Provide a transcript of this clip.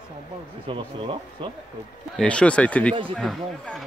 Ça va sur là, ça. Et chaud, ça a été victime.